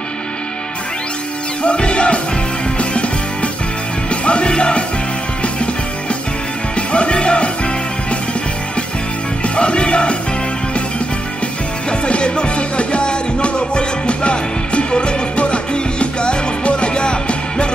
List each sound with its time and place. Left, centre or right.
1.6 s music: left
4.1 s music: left
6.9 s music: left
9.4 s music: left
11.9 s music: left